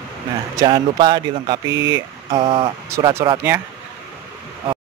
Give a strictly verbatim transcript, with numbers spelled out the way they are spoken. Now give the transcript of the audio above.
Nah, jangan lupa dilengkapi uh, surat-suratnya.